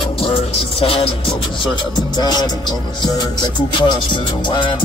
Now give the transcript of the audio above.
Word. It's time to go berserk. I've been dying to go berserk. That coupon spilling wine.